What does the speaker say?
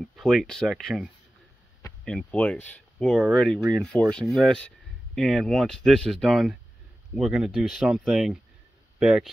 Plate section in place. We're already reinforcing this, and once this is done, we're going to do something back.